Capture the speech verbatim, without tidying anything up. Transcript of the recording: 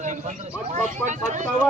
छप्पन सत्तावन्न.